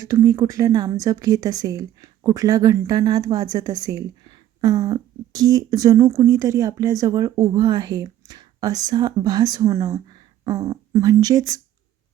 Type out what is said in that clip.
तुम्ही कुठलं नामजप घेत असेल, कुठला घंटानाद वाजत असेल, की जणू कुणीतरी आपल्याजवळ उभं आहे असा भास होणं म्हणजेच.